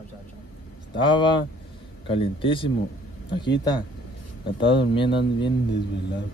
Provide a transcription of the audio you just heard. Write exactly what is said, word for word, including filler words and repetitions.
Estaba calientísimo. Aquí está. Está durmiendo, ando bien desvelado.